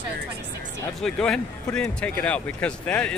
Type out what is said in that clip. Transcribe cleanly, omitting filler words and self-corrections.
Show 2016. Absolutely. Go ahead and put it in, take it out, because that